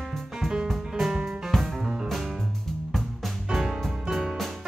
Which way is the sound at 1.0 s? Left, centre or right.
Centre.